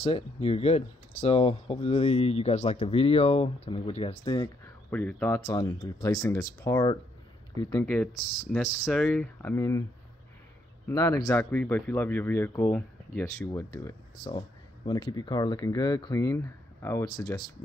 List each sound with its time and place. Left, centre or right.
0.0 s speech: centre
10.9 s speech: centre